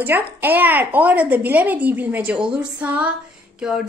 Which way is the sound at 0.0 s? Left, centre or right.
Right.